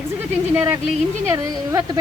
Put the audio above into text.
Executive engineer ಆಗಲಿ, engineer ಇವತ್ತು.